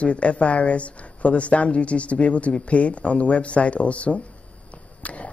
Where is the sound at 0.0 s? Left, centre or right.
Left.